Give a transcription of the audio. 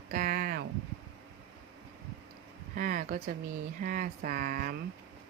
9 5ก็จะมี53